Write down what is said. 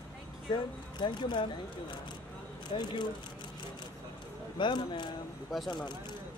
Thank you ma'am. Thank you ma'am. Bipasha ma'am.